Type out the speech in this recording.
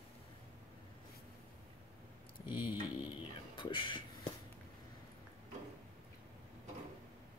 Yeah, push.